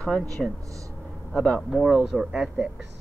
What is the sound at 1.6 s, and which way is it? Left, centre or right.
Speech, centre.